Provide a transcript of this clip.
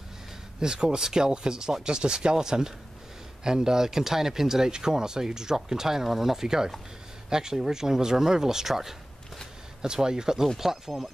This is called a skell because it's like just a skeleton, and container pins at each corner, so you just drop a container on and off you go. Actually, originally was a removalist truck. That's why you've got the little platform at